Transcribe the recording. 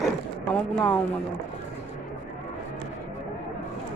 Ama bunu almadım.